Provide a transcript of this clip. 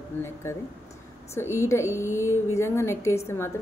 Neck అది. So ఈ విధంగా నెక్ వేస్తే మాత్రం.